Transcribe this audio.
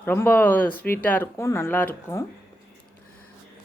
ரொம்ப ஸ்வீட்டாக இருக்கும், நல்லாயிருக்கும்.